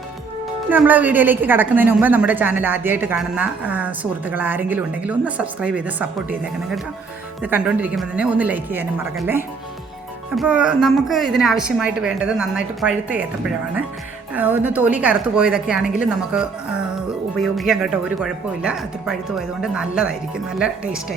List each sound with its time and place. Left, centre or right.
0.7 s a woman's voice: centre